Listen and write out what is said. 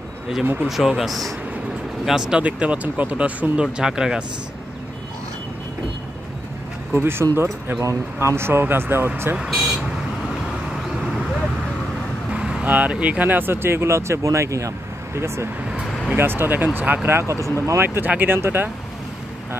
এই যে মুকুল সহ গাছ, গাছটাও দেখতে পাচ্ছেন কতটা সুন্দর ঝাঁকড়া গাছ, খুবই সুন্দর। এবং আম সহ গাছ দেওয়া হচ্ছে। আর এখানে আছে হচ্ছে এগুলো হচ্ছে ব্রুনাই কিং আম, ঠিক আছে। এই গাছটা দেখেন ঝাঁকড়া কত সুন্দর। মামা একটু ঝাঁকি দেন তো এটা।